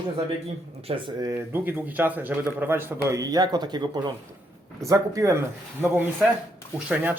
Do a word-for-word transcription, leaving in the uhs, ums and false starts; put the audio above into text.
Zabiegi przez długi, długi czas, żeby doprowadzić to do jako takiego porządku. Zakupiłem nową misę, uszczelniacz.